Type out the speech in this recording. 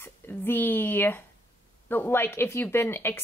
Like if you've been